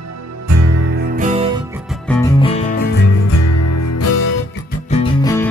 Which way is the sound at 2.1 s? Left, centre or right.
Centre.